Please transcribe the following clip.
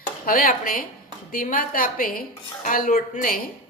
હવે આપણે ધીમા તાપે આ લોટને